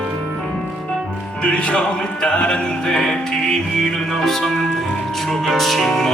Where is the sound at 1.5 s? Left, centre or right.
Left.